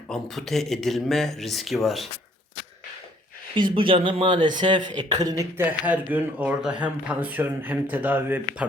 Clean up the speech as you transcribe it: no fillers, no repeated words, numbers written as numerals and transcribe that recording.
Ampute edilme riski var. Biz bu canı maalesef klinikte her gün orada hem pansiyon hem tedavi.